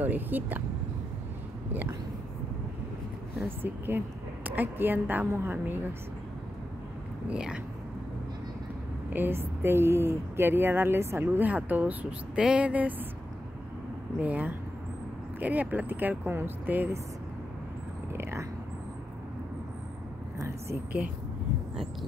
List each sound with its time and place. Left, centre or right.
0.0 s speech: right
1.7 s speech: right
3.4 s speech: right
7.2 s speech: centre
9.1 s speech: right
11.2 s speech: right
14.2 s speech: right
18.1 s vehicle: right
20.3 s a sound: right